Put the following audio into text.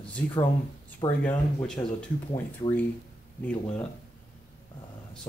Zchrome spray gun, which has a 2.3 needle in it. So